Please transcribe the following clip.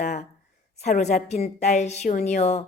사로잡힌 딸 시온이여.